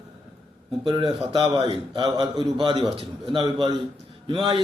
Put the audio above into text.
മുപ്പരുടെ ഫതാവായിൽ ഒരു ഉപാധി വച്ചിട്ടുണ്ട്. എന്നാ ഉപാധി? ബിമാ.